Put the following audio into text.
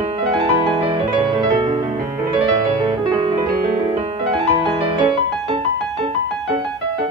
(no speech)